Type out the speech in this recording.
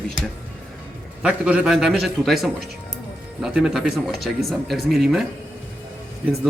Oczywiście. Tak, tylko że pamiętajmy, że tutaj są ości. Na tym etapie są ości. Jak zmielimy, więc do